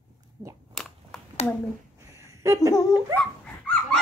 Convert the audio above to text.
Yeah. 1 minute.